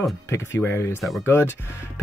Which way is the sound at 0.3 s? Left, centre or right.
Left.